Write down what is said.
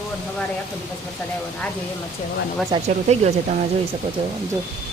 સવારે આખો દિવસ વરસાદ આવ્યો અને આજે એમ જ છે, સવારનો વરસાદ શરૂ થઈ ગયો છે. તમે જોઈ શકો છો, આમ જો.